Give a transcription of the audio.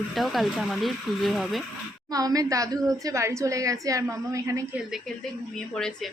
কালকে আমাদের পুজোয় হবে। মামামের দাদু হচ্ছে বাড়ি চলে গেছে, আর মামাম এখানে খেলতে খেলতে ঘুমিয়ে পড়েছে।